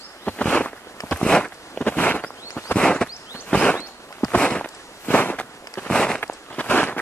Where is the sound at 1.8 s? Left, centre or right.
Left.